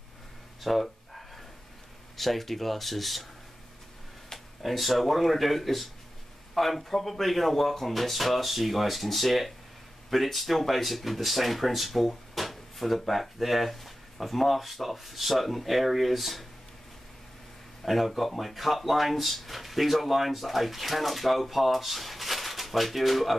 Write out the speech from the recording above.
So, safety glasses. And so what I'm going to do is I'm probably going to work on this first so you guys can see it, but it's still basically the same principle for the back there. I've masked off certain areas and I've got my cut lines. These are lines that I cannot go past. If I do, I've